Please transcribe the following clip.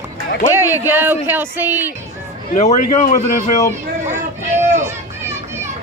There you go, Kelsey. Know where you're going with it, infield.